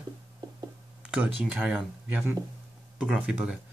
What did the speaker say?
Good, you can carry on. If you haven't, bugger off, you bugger.